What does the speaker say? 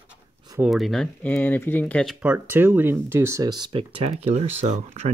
49. And if you didn't catch part 2, we didn't do so spectacular, so try